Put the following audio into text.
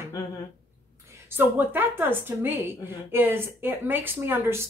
So what that does to me is it makes me understand.